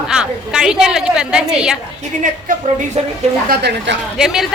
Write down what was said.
ആ, കഴിഞ്ഞല്ലോ, ഇനിയിപ്പോ എന്താ ചെയ്യാ? ഇതിനൊക്കെ പ്രൊഡ്യൂസർ ജമീൽ താത്താണ് കേട്ടോ. ജമീൽ.